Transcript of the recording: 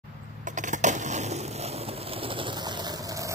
(no speech)